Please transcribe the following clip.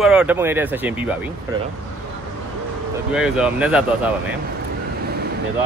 တော့ဓာတ်ပုံရိုက်တဲ့ session ပြီးပါပြီဟုတ်တယ်နော်။ပြောရဆိုမနေ့ကသွားစားပါမယ်။နေသွား။